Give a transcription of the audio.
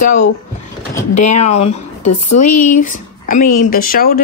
Sew down the sleeves, I mean the shoulder.